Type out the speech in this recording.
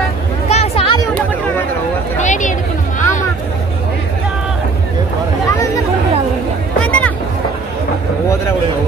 சாவி உள்ள போட்டு தேடி எடுக்கணுமா? ஆமா. ஒவ்வொருத்தரா கொடுங்க.